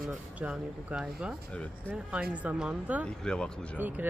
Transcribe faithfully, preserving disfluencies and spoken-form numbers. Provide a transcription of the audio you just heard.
Cami bu galiba. Evet. Ve aynı zamanda İlk revaklı cami. İlk.